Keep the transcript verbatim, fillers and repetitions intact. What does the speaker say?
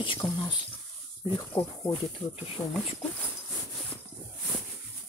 У нас легко входит в эту сумочку.